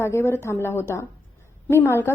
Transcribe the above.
जागेवर थांबला होता. मी मालका.